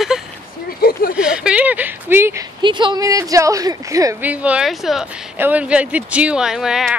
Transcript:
He told me the joke before, so it wouldn't be like the Jew one where.